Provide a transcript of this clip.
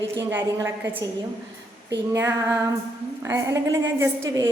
വേവിക്കുകയും കാര്യങ്ങളൊക്കെ ചെയ്യും. പിന്നെ അല്ലെങ്കിൽ ഞാൻ ജസ്റ്റ്.